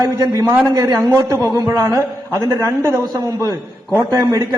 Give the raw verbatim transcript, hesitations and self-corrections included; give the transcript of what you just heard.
വിജയൻ വിമാനം കയറി അങ്ങോട്ട് പോകുമ്പോഴാണ് അതിന്റെ രണ്ട് ദിവസം മുമ്പ് കോട്ടയം മെഡിക്കൽ.